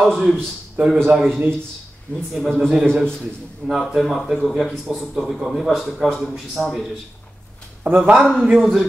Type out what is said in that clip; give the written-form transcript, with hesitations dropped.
Ausübst, darüber sage ich nichts. Das Nic nie będę muss jeder mówił selbst wissen. Na temat tego, w jaki sposób to wykonywać, to każdy musi sam wiedzieć. Aber warnen wir unsere